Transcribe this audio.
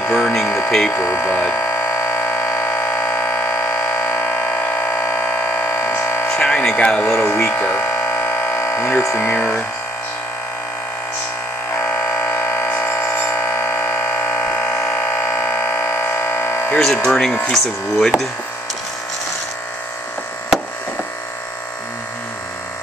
Burning the paper, but kind of got a little weaker. I wonder if the mirror... Here's it burning a piece of wood.